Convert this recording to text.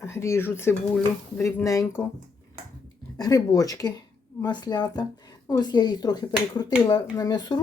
Ріжу цибулю дрібненько, грибочки маслята. Ось я їх трохи перекрутила на м'ясорубку.